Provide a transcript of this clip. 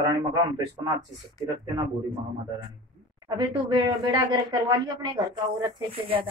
रानी मखा हम तो इस पर ना अच्छी शक्ति रखते ना बुरी मखा माता रानी। अभी तू बेड़ा गर्क करवा लियो अपने घर का और अच्छे से ज्यादा।